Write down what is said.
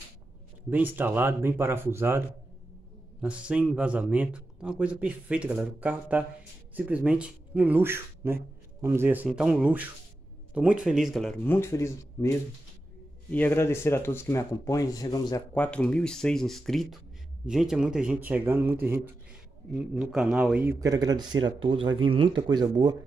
Bem instalado, bem parafusado, sem vazamento. Tá uma coisa perfeita, galera. O carro tá simplesmente um luxo, né? Vamos dizer assim, tá um luxo. Tô muito feliz, galera, muito feliz mesmo. E agradecer a todos que me acompanham. Chegamos a 4.006 inscritos. Gente, é muita gente chegando, muita gente no canal aí. Eu quero agradecer a todos. Vai vir muita coisa boa.